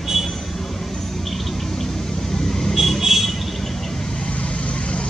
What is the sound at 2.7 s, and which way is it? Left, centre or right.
Vehicle, centre.